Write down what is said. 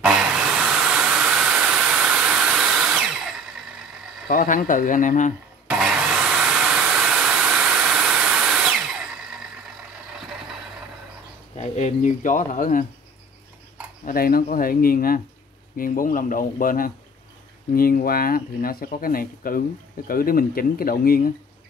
Có thắng từ anh em ha. Chạy êm như chó thở ha. Ở đây nó có thể nghiêng ha, nghiêng 45 độ một bên ha. Nghiêng qua thì nó sẽ có cái này, cái cử để mình chỉnh cái độ nghiêng á.